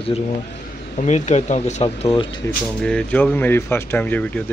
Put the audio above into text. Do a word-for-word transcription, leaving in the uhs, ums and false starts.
हाजिर हूँ। उम्मीद करता हूँ कि सब दोस्त ठीक होंगे। जो भी मेरी फ़र्स्ट टाइम ये वीडियो।